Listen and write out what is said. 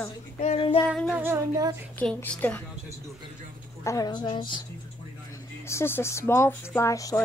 No, no, no, no, no, gangsta. I don't know, guys. It's just a small flashlight.